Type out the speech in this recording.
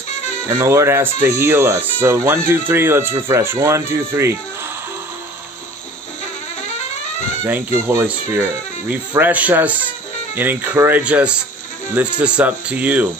And the Lord has to heal us. So 1, 2, 3, let's refresh. 1, 2, 3. Thank you, Holy Spirit. Refresh us and encourage us. Lift us up to you.